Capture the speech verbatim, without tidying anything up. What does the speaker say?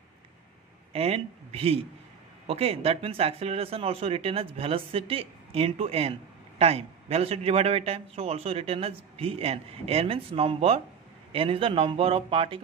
N V. Okay, that means acceleration also written as velocity into n, time, velocity divided by time, so also written as V N. N means number, n is the number of particles.